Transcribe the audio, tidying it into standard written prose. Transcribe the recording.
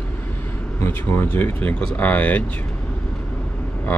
Úgyhogy itt vagyunk az A1.